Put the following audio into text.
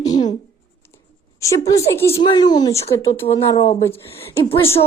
Ще плюс якісь малюночки тут вона робить. І пише.